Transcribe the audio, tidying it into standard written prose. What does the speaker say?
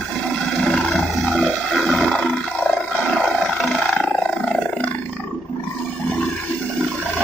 (no speech)